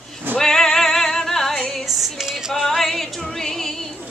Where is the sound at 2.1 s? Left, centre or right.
Centre.